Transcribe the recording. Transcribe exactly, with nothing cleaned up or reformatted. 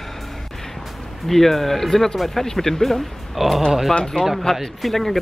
Wir sind jetzt soweit fertig mit den Bildern. Oh, War ein Traum, hat viel länger gedauert.